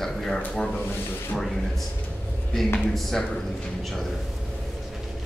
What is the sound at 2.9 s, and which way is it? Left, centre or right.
Speech, centre.